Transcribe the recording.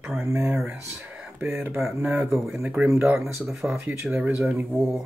Primaris. Beard about Nurgle. In the grim darkness of the far future there is only war.